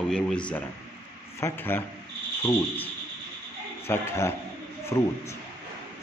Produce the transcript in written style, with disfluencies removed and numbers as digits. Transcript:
ويروي الزرع. فاكهة fruit، فاكهة fruit.